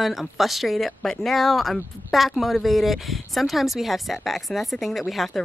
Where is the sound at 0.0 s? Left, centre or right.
Centre.